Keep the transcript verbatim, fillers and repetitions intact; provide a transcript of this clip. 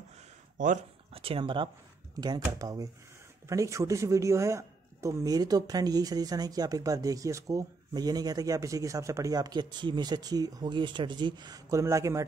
और अच्छे नंबर आप गेन कर पाओगे। तो फ्रेंड एक छोटी सी वीडियो है, तो मेरी तो फ्रेंड यही सजेशन है कि आप एक बार देखिए इसको। मैं ये नहीं कहता कि आप इसी के हिसाब से पढ़िए, आपकी अच्छी मेरे से अच्छी होगी स्ट्रेटजी। कुल मिला के मैं।